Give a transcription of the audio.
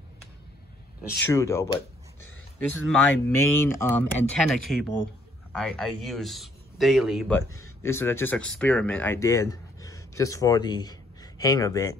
It's true though, but this is my main antenna cable I use daily, but this is just an experiment I did just for the hang of it.